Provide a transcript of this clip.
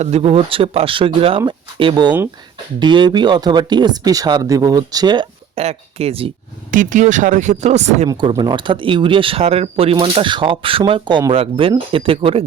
দিব হচ্ছে 500 গ্রাম এবং ডিএপি অথবা টিএসপি সার দিব হচ্ছে 1 কেজি। তৃতীয় সারের ক্ষেত্রেও সেম করবেন, অর্থাৎ ইউরিয়া সারের পরিমাণটা সব সময় কম রাখবেন, এতে করে।